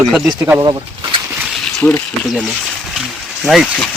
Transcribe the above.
खत दिसते का बघा बरं. पुढे इथं घ्या मग. नाहीच.